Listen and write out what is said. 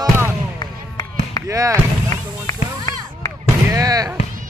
Yes. That's the one too? Yeah.